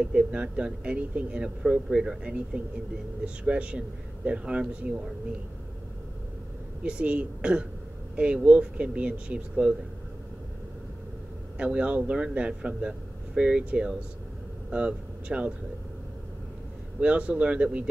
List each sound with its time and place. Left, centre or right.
0.0 s speech: centre
6.8 s speech: centre
11.5 s speech: centre
17.0 s speech: centre